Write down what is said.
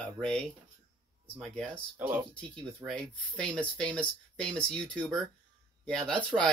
Ray is my guest. Hello. Tiki with Ray. Famous, famous, famous YouTuber. Yeah, that's right.